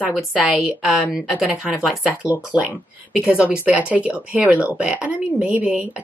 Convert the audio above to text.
I would say, are going to kind of like settle or cling, because obviously I take it up here a little bit, and I mean, maybe I